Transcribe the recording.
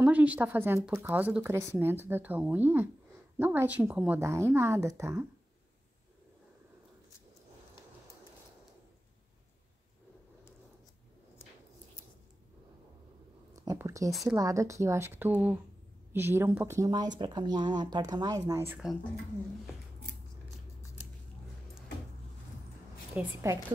Como a gente tá fazendo por causa do crescimento da tua unha, não vai te incomodar em nada, tá? É porque esse lado aqui, eu acho que tu gira um pouquinho mais pra caminhar, né? Aperta mais, né, esse canto. Esse pé que tu